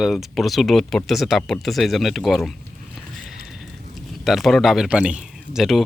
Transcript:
প্রচুর রোদ পড়তেছে, তাপ পড়তেছে, এই জন্য একটু গরম। তারপরও ডাবের পানি যেটুকু।